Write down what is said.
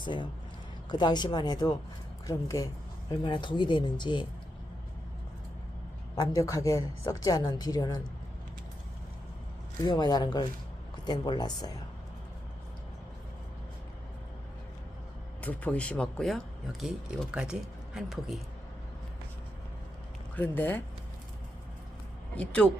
그 당시만 해도 그런 게 얼마나 독이 되는지, 완벽하게 썩지 않은 비료는 위험하다는 걸 그땐 몰랐어요. 두 포기 심었고요. 여기 이것까지 한 포기. 그런데 이쪽